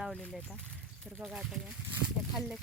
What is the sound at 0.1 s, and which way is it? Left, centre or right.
Speech, centre.